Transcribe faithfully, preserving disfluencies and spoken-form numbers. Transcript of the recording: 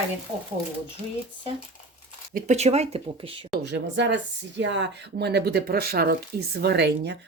Він охолоджується. Відпочивайте поки що. Продовжуємо. Зараз я, у мене буде прошарок із варення.